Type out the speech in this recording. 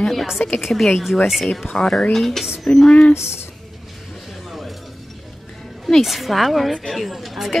And it looks like it could be a USA Pottery spoon rest. Nice flower. It's good.